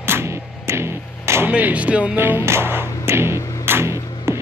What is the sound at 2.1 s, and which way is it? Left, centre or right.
Music, right.